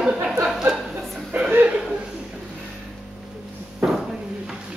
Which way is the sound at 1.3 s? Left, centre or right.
Right.